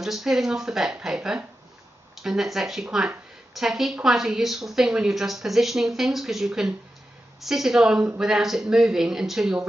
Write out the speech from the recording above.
I'm just peeling off the back paper, and that's actually quite tacky, quite a useful thing when you're just positioning things, because you can sit it on without it moving until you're